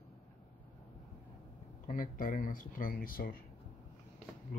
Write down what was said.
Conectar en nuestro transmisor.